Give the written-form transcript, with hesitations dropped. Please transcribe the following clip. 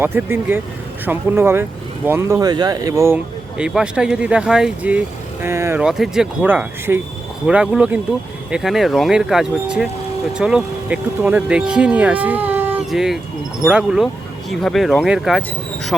রথের দিনকে সম্পূর্ণভাবে বন্ধ হয়ে যায়। এবং এই পাশটায় যদি দেখাই যে রথের যে ঘোড়া, সেই ঘোড়াগুলো কিন্তু এখানে রঙের কাজ হচ্ছে। তো চলো একটু তোমাদের দেখিয়ে নিয়ে আসি যে ঘোড়াগুলো কিভাবে রঙের কাজ।